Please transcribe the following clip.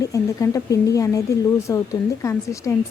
ఎందుకంటే పిండి అనేది లూజ్ అవుతుంది, కన్సిస్టెన్సీ.